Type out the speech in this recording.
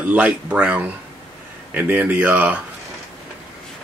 Light brown, and then the